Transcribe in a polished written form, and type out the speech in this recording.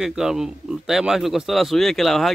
Que con más le costó la subida que la bajada.